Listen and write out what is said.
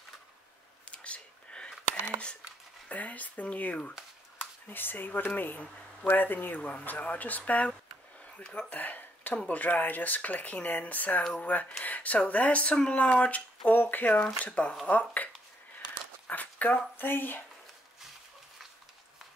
See, there's the new. Can you see what I mean? Where the new ones are. Just bear. We've got the tumble dry just clicking in. So there's some large Orchiata bark. I've got the